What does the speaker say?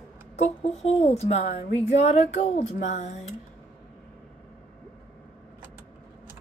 Gold mine. We got a gold mine.